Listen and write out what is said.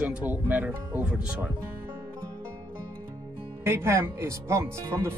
Horizontal matter over the soil. APAM is pumped from the